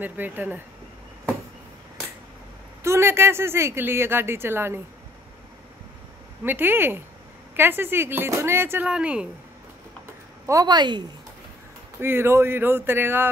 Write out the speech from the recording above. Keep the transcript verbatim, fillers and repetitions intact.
मेरे बेटे ने। तूने कैसे सीख ली ये गाड़ी चलानी? मिठी, कैसे सीख ली तूने ये चलानी? ओ भाई, हीरो हीरो उतरेगा।